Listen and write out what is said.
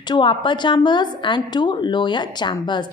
Two upper chambers and two lower chambers.